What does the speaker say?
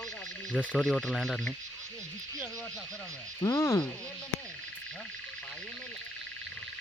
இது ஸ்டோரி ஓட்டுற லேண்டார்னு. ம்.